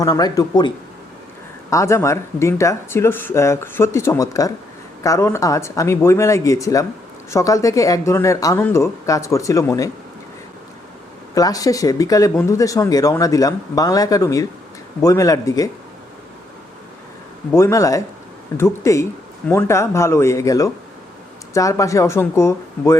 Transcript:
এখন আমরা একটু পড়ি। আজ আমার দিনটা ছিল সত্যি চমৎকার, কারণ আজ আমি বইমেলায় গিয়েছিলাম। সকাল থেকে এক ধরনের আনন্দ কাজ করছিল মনে। ক্লাস শেষে বিকালে বন্ধুদের সঙ্গে রওনা দিলাম বাংলা একাডেমির বইমেলার দিকে। বইমেলায় ঢুকতেই মনটা ভালো হয়ে গেল। চারপাশে অসংখ্য বইয়ের।